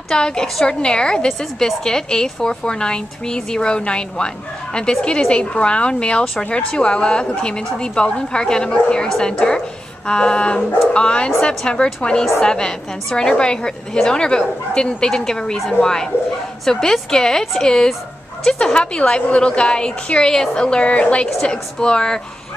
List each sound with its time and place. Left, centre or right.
0.1 s a woman's voice: centre